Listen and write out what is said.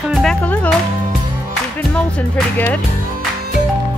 Coming back a little. She's been molting pretty good.